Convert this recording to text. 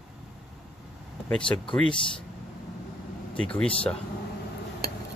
Makes a grease degreaser.